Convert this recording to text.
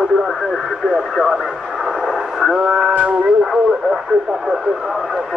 De la superbe, cher ami. Le Yaesu FT160.